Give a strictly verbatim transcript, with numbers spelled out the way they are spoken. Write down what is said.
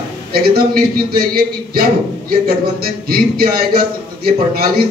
एकदम निश्चिंत रहिए कि जब ये गठबंधन जीत के आएगा, संसदीय प्रणाली।